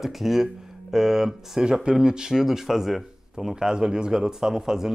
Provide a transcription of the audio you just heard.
Que seja permitido de fazer. Então, no caso ali, os garotos estavam fazendo.